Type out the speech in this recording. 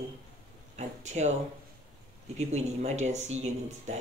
And tell the people in the emergency unit that.